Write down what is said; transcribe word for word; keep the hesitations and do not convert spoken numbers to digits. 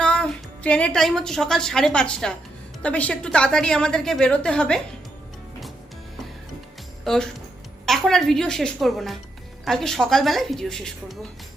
ট্রেনের টাইম হচ্ছে সকাল সাড়ে পাঁচটা, তবে সে একটু তাড়াতাড়ি আমাদেরকে বেরোতে হবে। তো এখন আর ভিডিও শেষ করব না, কালকে সকালবেলায় ভিডিও শেষ করব।